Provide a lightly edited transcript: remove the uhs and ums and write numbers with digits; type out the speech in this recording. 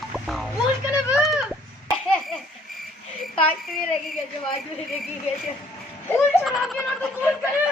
বল কেন বে? ভাই, তুমি রেগে গেছো, ভাই, তুমি রেগে গেছো। বলছে লাগে না তো, বল কেন?